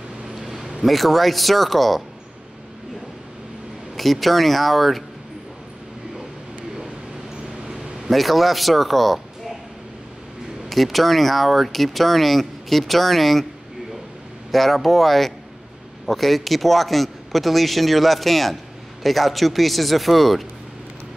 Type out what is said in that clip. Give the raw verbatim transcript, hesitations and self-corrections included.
Make a right circle. Keep turning, Howard. Make a left circle. Keep turning, Howard. Keep turning. Keep turning. That a boy. Okay, keep walking. Put the leash into your left hand. Take out two pieces of food.